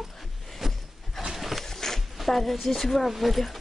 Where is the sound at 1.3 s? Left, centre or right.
Centre.